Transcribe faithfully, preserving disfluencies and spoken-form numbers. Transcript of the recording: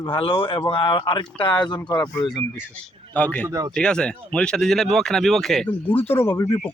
ভালো এবং আ- আরেকটা আয়োজন করা প্রয়োজন বিশেষ। ওকে, ঠিক আছে। মরির সাথে জিলাপি পক্ষে না বিপক্ষে? একদম গুরুতরভাবে বিপক্ষ।